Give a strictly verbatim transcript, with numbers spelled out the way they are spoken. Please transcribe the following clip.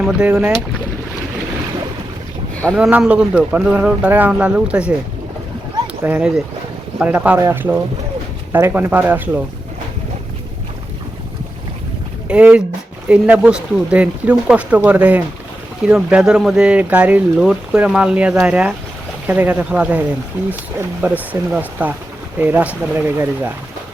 মধ্যে এখানে পানি যখন নামলো কিন্তু পানি যখন ডাইরেক্ট লালে উঠতেছে। দেখেন এই যে পানিটা পার হয়ে আসলো, ডাইরেক্ট পানি পার হয়ে আসলো। এই এই বস্তু দেখেন কিরম কষ্ট করে, দেখেন কিরম বেদর মধ্যে গাড়ি লোড করে মাল নিয়ে যায়, এরা খেতে খেতে ফেলা। দেখেন কি একবারে সেম রাস্তা, এই রাস্তাটা গাড়ি যায়।